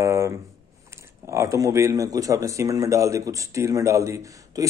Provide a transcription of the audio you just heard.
Automobile में, कुछ आपने सीमेंट में डाल दी, कुछ स्टील में डाल दी। तो।